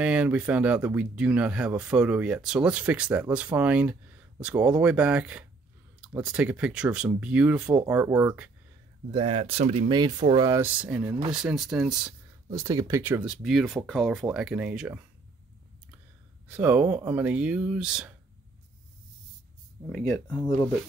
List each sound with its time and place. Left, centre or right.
0.0 s speech: centre
9.1 s speech: right; by 12.1 s centre
12.4 s speech: centre
16.4 s speech: centre
19.9 s speech: centre
20.3 s speech: centre